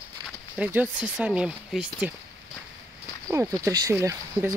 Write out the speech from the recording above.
Придется самим везти. Мы тут решили без